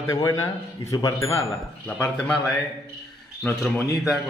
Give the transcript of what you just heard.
Parte buena y su parte mala. La parte mala es nuestro moñita.